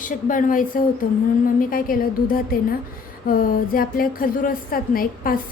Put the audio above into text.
शेक बनवायचं होतं, म्हणून मग मी काय केलं, दुधात आहे ना जे आपले खजूर असतात ना, एक 5-6.